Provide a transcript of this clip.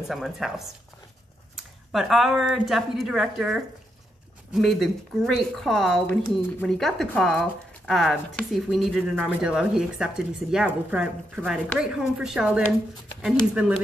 Someone's house. But our deputy director made the great call when he got the call to see if we needed an armadillo. He accepted. He said, yeah, we'll provide a great home for Sheldon. And he's been living